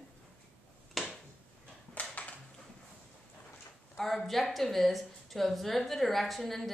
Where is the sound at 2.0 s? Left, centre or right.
Left.